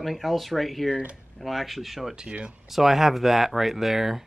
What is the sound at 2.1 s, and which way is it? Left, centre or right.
Speech, right.